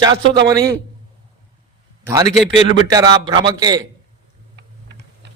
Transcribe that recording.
శాశ్వతమని దానికే పేర్లు పెట్టారు ఆ భ్రమకే.